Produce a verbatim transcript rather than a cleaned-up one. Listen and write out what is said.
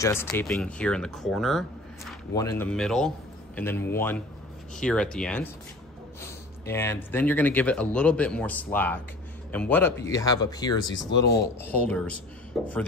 Just taping here in the corner, one in the middle, and then one here at the end. And then you're gonna give it a little bit more slack. And what up you have up here is these little holders for